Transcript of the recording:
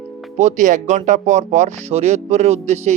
প্রতি 1 ঘন্টা পর পর শরীয়তপুরের উদ্দেশ্যে।